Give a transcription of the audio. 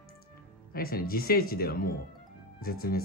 あれですよね、自生地ではもう絶滅。